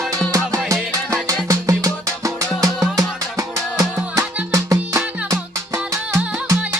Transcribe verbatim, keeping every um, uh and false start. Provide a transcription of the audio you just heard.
అవహేళన చేస్తుంది ఓ తమ్ముడో మా తమ్ముడో. ఆదమర్చి ఆగమవుతున్నారు.